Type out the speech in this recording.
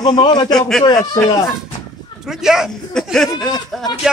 Komawo bakyakusoyasoya. Tujja.